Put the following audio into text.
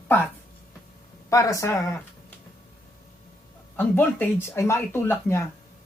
Path para sa ang voltage ay maitulak niya.